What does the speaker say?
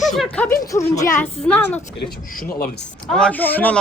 Arkadaşlar kabin turuncu yani, siz ne anlatıyorsunuz? Elif'ciğim şunu alabilirsin. Ama Aa, doğru. şunu.